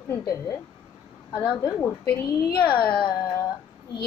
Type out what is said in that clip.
அதாவது ஒரு பெரிய.